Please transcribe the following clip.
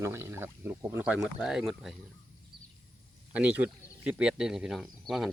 หน่อยนะครับ ลูกกบมันค่อยหมดไปหมดไป อันนี้ชุด 11 เด้นี่พี่น้อง ว่าหัน